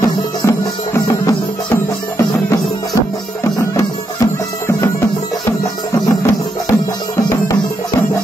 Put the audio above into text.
(no speech)